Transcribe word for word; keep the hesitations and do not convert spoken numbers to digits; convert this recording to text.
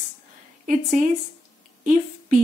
It says if P